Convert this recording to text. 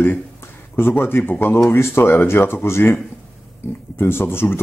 Questo qua tipo quando l'ho visto era girato così, ho pensato subito.